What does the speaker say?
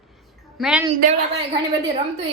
Main દેવલાભાઈ ઘણી બધી રમતું.